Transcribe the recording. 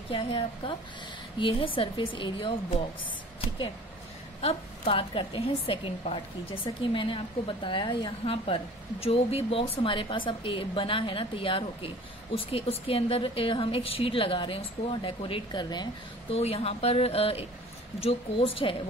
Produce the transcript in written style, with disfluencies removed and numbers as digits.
क्या है आपका, ये है surface area of box, ठीक है। अब बात करते हैं सेकंड पार्ट की। जैसा कि मैंने आपको बताया, यहाँ पर जो भी बॉक्स हमारे पास अब बना है ना तैयार होके, उसके अंदर हम एक शीट लगा रहे हैं, उसको डेकोरेट कर रहे हैं। तो यहाँ पर जो कॉस्ट है।